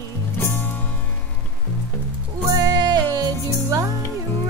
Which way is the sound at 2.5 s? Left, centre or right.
Right.